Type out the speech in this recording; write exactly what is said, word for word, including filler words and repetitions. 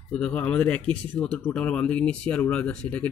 তো দেখো, আমাদের একই এসেছে, শুধুমাত্র টুটা আমরা বাম দিকে নিচ্ছি আর ওরা যা সেটাকে।